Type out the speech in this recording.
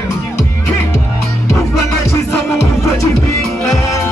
U fana tshisomo mufha tshifhinga.